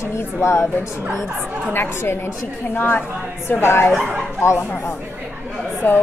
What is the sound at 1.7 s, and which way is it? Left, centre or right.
Speech, left.